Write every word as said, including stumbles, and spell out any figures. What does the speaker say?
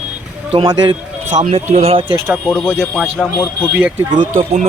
তোমাদের সামনে তুলে ধরার চেষ্টা করব যে পাঁচলা মোড় খুবই একটি গুরুত্বপূর্ণ।